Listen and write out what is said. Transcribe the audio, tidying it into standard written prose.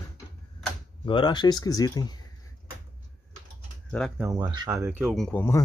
Agora eu achei esquisito, hein? Será que tem alguma chave aqui, algum comando?